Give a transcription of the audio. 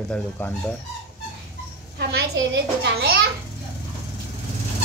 दुकान पर। हमारी छोटे दुकान है।